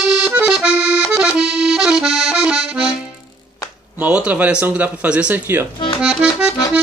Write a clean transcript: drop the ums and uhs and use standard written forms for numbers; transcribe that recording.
Uma outra variação que dá pra fazer é essa aqui, ó.